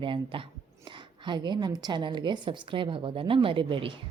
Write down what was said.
ಅಂತ. ಹಾಗೆ ನಮ್ಮ ಚಾನಲ್ಗೆ ಸಬ್ಸ್ಕ್ರೈಬ್ ಆಗೋದನ್ನು ಮರಿಬೇಡಿ.